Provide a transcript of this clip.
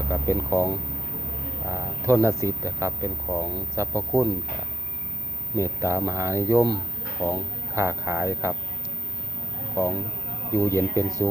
ก็เป็นของ ทนสิทธิ์นะครับ เป็นของสรรพคุณ เมตตามหานิยมของค้าขายครับ ของอยู่เย็นเป็นสุข